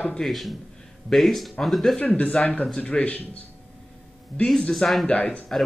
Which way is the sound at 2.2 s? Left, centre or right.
Centre.